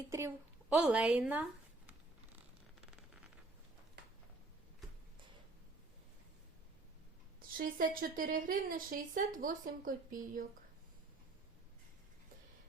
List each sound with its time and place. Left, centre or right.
0.7 s a woman's voice: centre
7.5 s speech: right